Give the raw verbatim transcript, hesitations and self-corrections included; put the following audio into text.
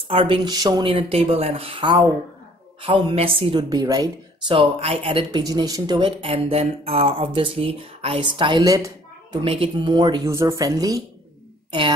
Are being shown in a table and how how messy it would be, right? So I added pagination to it, and then uh, obviously I style it to make it more user friendly. And